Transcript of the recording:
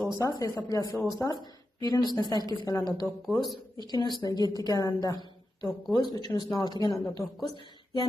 Olsaz, hesablayası olsaz, 1-in üstünə 8 gələndə 9, 2-nin üstünə 7 gələndə 9, 3-ün üstünə 6 gələndə 9. Yəni